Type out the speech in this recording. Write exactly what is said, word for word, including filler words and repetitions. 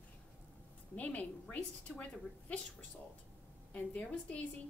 Maymay raced to where the fish were sold, and there was Daisy.